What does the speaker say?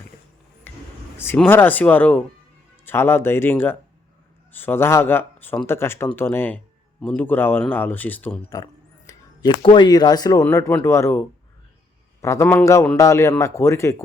సింహరాశి వారు చాలా ధైర్యంగా, స్వతహాగా సొంత కష్టంతోనే ముందుకు రావాలని ఆలోచిస్తూ ఉంటారు. ఎక్కువ ఈ రాశిలో ఉన్నటువంటి వారు ప్రథమంగా ఉండాలి అన్న కోరిక ఎక్కువ.